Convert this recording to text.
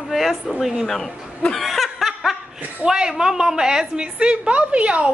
Vaseline on. Wait, my mama asked me, see, both of y'all.